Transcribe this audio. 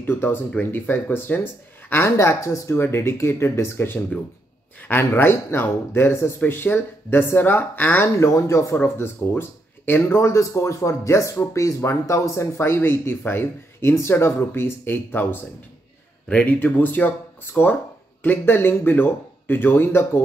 2025 questions and access to a dedicated discussion group. And right now, there is a special Dussehra and launch offer of this course. Enroll this course for just rupees 1585 instead of rupees 8000. Ready to boost your score? Click the link below to join the course.